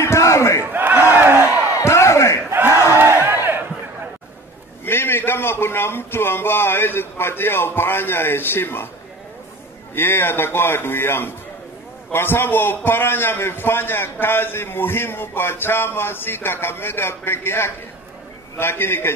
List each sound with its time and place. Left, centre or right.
0.0 s battle cry: left
0.7 s battle cry: right
1.1 s crowd: right
1.8 s crowd: left
2.5 s battle cry: right
3.0 s a sound: right
4.8 s a man's voice: left
9.9 s a man's voice: left